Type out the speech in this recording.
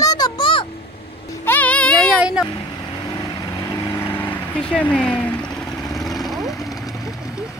The book. Hey. Yeah, I know. Fisherman.